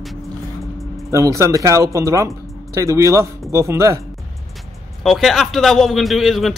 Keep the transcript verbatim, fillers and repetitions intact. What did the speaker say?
Then we'll send the car up on the ramp, take the wheel off, we'll go from there. Okay, after that what we're gonna do is we're gonna